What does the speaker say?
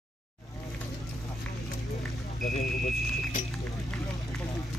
Ja wiem, że.